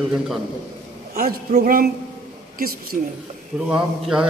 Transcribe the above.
कानपुर। आज प्रोग्राम किस खुशी में? प्रोग्राम क्या है?